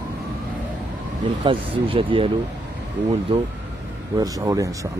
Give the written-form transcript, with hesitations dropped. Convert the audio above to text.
يلقى الزوجة ديالو وولده ويرجعوا ليه ان شاء الله.